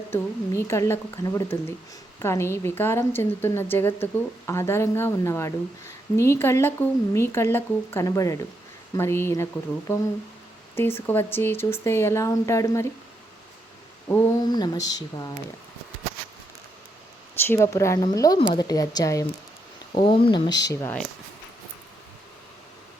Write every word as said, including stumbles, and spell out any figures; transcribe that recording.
మీ కళ్ళకు కనబడుతుంది. కానీ వికారం చెందుతున్న జగత్తుకు ఆధారంగా ఉన్నవాడు నీ కళ్ళకు మీ కళ్ళకు కనబడడు. మరి ఈయనకు రూపం తీసుకువచ్చి చూస్తే ఎలా ఉంటాడు మరి? ఓం నమ శివాయ. శివపురాణంలో మొదటి అధ్యాయం. ఓం నమ శివాయ.